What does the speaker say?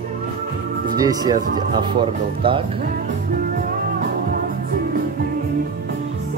Здесь я оформил так.